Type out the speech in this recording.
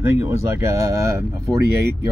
I think it was like a 48